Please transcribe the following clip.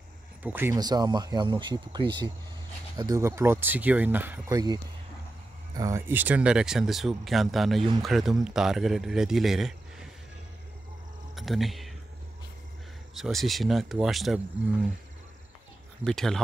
ꯄꯨꯈ꯭ꯔꯤ ꯃꯆꯥ ꯑꯃ, ꯌꯥꯝ ꯅꯨꯡꯁꯤ ꯄꯨꯈ꯭ꯔꯤꯁꯤ꯫ ꯑꯗꯨꯒ ꯄ꯭ꯂꯣꯠꯁꯤꯒꯤ ꯑꯣꯏꯅ ꯑꯩꯈꯣꯏꯒꯤ ꯏꯁꯇꯔꯟ ꯗꯥꯏꯔꯦꯛꯁꯟꯗꯁꯨ ꯒ꯭ꯌꯥꯟ ꯇꯥꯅ ꯌꯨꯝ ꯈꯔ ꯑꯗꯨꯝ ꯇꯥꯔꯒ ꯔꯦꯗꯤ ꯂꯩꯔꯦ꯫ ꯑꯗꯨꯅꯤ꯫ ꯁꯣ ꯑꯁꯤꯁꯤꯅ ꯇꯨꯋꯥꯔꯗꯁ ꯗ ꯕꯤꯊꯦꯜ꯫